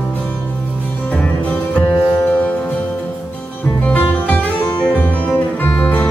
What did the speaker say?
(no speech)